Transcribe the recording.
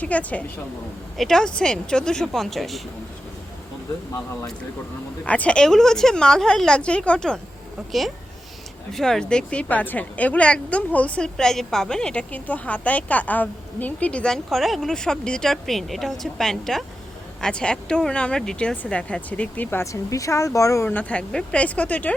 ঠিক আছে? বিশাল বড় ওড়না। এটাও সেম 1450। 1450 টাকা। মধ্যে মালহার লাক্সারি কটনের মধ্যে। আচ্ছা, এগুলো হচ্ছে Malhar luxury cotton. Okay viewers, দেখতেই পাচ্ছেন, এগুলো একদম হোলসেল প্রাইজে পাবেন। এটা কিন্তু হাতায় নিমকি ডিজাইন করা, এগুলো সব ডিজিটাল প্রিন্ট। এটা হচ্ছে প্যান্টটা। আচ্ছা, একটা ওড়না আমরা ডিটেলসে দেখাচ্ছি, দেখতেই পাচ্ছেন বিশাল বড় ওড়না থাকবে। প্রাইস কত এটার?